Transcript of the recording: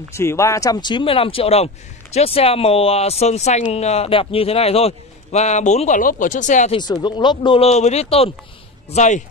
Chỉ 395 triệu đồng. Chiếc xe màu sơn xanh đẹp như thế này thôi. Và bốn quả lốp của chiếc xe thì sử dụng lốp Dollar Bridgestone dày.